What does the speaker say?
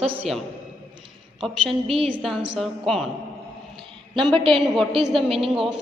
Sasyam. Option B is the answer, corn. Number 10, what is the meaning of